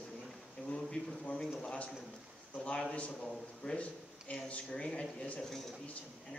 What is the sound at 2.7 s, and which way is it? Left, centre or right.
A man's voice, left.